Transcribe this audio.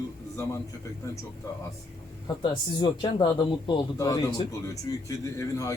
Zaman köpekten çok daha az. Hatta siz yokken daha da mutlu oldukları için. Daha da mutlu oluyor. Çünkü kedi evin.